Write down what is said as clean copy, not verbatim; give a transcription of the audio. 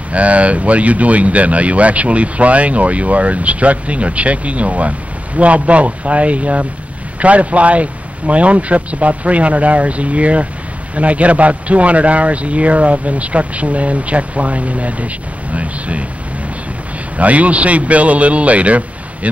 What are you doing then? Are you actually flying, or you are instructing or checking, or what? Well, both. I try to fly my own trips about 300 hours a year, and I get about 200 hours a year of instruction and check flying in addition. I see, I see. Now, you'll see Bill a little later.